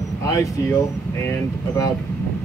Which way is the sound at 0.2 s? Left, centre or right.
Left.